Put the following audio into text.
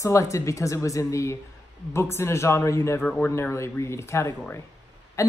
Selected because it was in the books in a genre you never ordinarily read category. And